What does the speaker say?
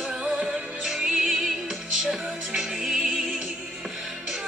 Arms reach out to me.